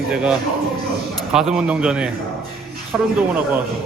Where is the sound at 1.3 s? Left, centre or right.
Centre.